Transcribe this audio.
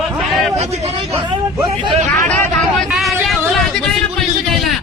गाड्या थांबवायच्या, तुला अधिकार आहे का पैसे घ्यायला?